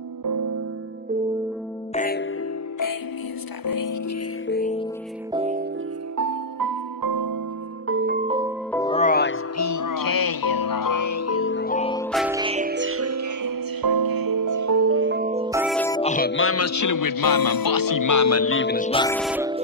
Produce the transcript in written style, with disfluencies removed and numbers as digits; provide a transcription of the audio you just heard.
Ross BK, you know. I heard my man's chilling with my man, but I see my man leaving his life.